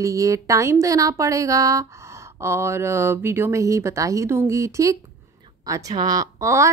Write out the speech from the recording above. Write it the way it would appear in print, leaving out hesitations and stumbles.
लिए टाइम देना पड़ेगा और वीडियो में ही बता ही दूंगी, ठीक। अच्छा, और।